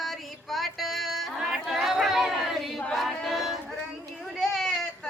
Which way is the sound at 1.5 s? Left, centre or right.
Centre.